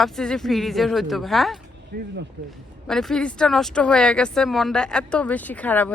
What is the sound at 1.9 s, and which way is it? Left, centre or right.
Speech, right.